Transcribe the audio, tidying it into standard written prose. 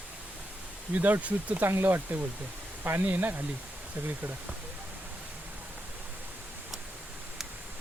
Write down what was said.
Without शूजचं चांगलं वाटतंय बोलते. पाणी आहे ना खाली सगळीकडं.